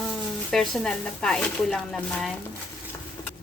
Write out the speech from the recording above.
Personal na kain ko lang naman.